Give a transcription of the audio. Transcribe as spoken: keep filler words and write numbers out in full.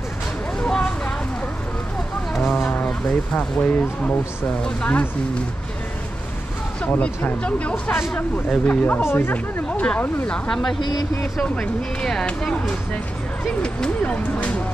Uh, Bay Parkway is most uh, busy all the time, every uh, season. 係咪去去送咪去啊？星期四、星期五又唔去。